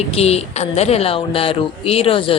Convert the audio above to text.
అందరు ఎలా ఉన్నారు? ఈరోజు?